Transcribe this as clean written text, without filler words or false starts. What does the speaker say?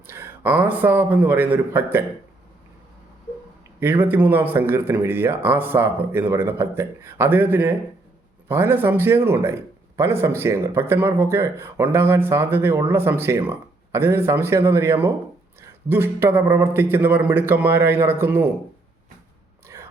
ആസാഫ് എന്ന് പറയുന്ന ഒരു ഭക്തൻ, 73-ാം സങ്കീർത്തനം എഴുതിയ ആസാഫ് എന്ന് പറയുന്ന ഭക്തൻ, അദ്ദേഹത്തിന് പല സംശയങ്ങളും ഉണ്ടായി. പല സംശയങ്ങൾ ഭക്തന്മാർക്കൊക്കെ ഉണ്ടാകാൻ സാധ്യതയുള്ള സംശയമാണ്. അദ്ദേഹത്തിന് സംശയം എന്താണെന്നറിയാമോ? ദുഷ്ടത പ്രവർത്തിക്കുന്നവർ മിടുക്കന്മാരായി നടക്കുന്നു.